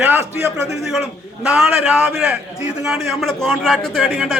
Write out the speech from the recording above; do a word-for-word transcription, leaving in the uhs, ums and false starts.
രാഷ്ട്രീയ പ്രതിനിധികളും നാളെ രാവിലെ ചെയ്തുകാണ്ട് നമ്മൾ കോൺട്രാക്ട് തേടിക്കണ്ട.